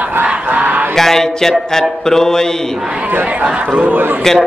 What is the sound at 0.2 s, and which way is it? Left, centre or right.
Music, right.